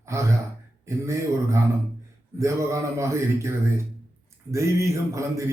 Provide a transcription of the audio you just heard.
ஆகா, என்னே ஒரு கானம், தேவகானமாக இருக்கிறது. தெய்வீகம் கலந்து.